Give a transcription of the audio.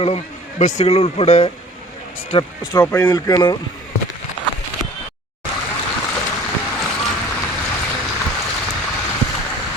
ബസ്സുകൾ ഉൾപ്പെടെ സ്റ്റോപ്പായി നിൽക്കുകയാണ്.